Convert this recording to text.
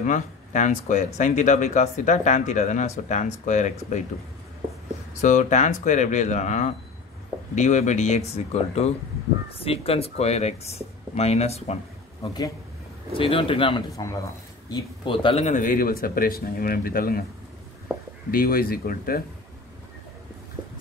Tan square, sin theta by cos theta tan theta தானே? So tan square x by 2. So tan square எப்படி எழுதலாம்னா dy by dx equal to secant square x minus 1. Okay, so இதுவும் trigonometry formula தான். இப்போது தள்ளுங்க இந்த variable செப்பரேஷனை. இவனை இப்படி தள்ளுங்க. Dy is equal to